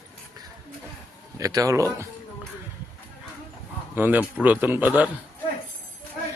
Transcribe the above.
এটা হলো নন্দীগ্রাম পুরাতন বাজার।